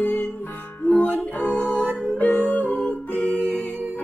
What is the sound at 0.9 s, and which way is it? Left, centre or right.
Music, left.